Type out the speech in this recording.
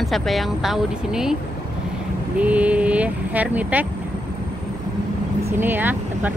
Siapa yang tahu di sini di Hermitage di sini ya, tempat